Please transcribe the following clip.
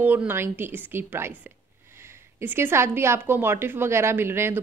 490 इसकी प्राइस है। इसके साथ भी आपको मोटिफ वगैरह मिल रहे हैं।